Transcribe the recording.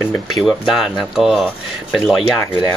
เป็นผิวแบบด้านนะครับ ก็เป็นรอยยากอยู่แล้ว